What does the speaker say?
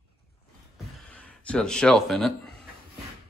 It's got a shelf in it.